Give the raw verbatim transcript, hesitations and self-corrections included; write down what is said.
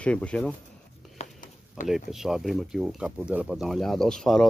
Puxei, puxei não? Olha aí, pessoal, abrimos aqui o capô dela para dar uma olhada. Olha os farol.